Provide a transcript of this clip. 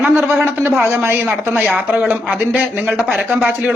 നിർവഹണത്തിന്റെ ഭാഗമായി നടത്തുന്ന യാത്രകളും അതിന്റെ നിങ്ങളുടെ പരക്കം പാച്ചിലുകളും.